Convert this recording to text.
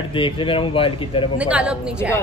देख ले मेरा मोबाइल की तरफ। निकालो अपनी चैट।